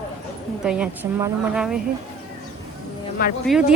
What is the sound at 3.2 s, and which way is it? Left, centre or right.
Speech, left.